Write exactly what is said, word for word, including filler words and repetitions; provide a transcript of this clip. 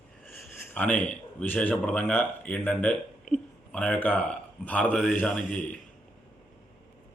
కానీ విశేషప్రదంగా ఏంటంటే మన యొక్క భారతదేశానికి.